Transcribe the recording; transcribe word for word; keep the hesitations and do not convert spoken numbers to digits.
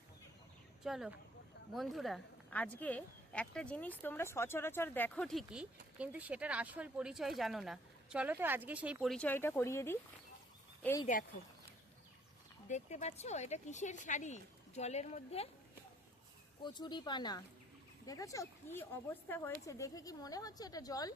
চলো বন্ধুরা, আজকে একটা জিনিস তোমরা সচরাচর দেখো ঠিকই, কিন্তু সেটার আসল পরিচয় জানো না। চলো তো আজকে সেই পরিচয়টা করিয়ে দিই। এই দেখো, দেখতে পাচ্ছ এটা কিসের শাড়ি? জলের মধ্যে কচুরি পানা। দেখেছো কি অবস্থা হয়েছে? দেখে কি মনে হচ্ছে এটা জল?